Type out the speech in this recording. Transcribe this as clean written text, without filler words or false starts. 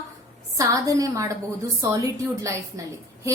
ಸಾಧನೆ ಮಾಡಬಹುದು solitude life ನಲ್ಲಿ.